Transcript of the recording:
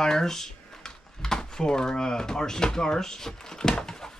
Tires for RC cars.